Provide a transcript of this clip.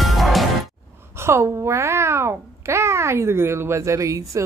Oh wow, gitu gitu bahasa Indonesia.